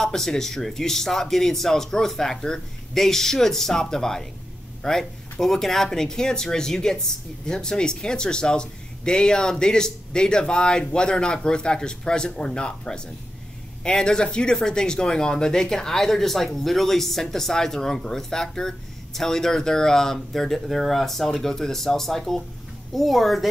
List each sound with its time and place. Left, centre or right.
0.0 s speech: centre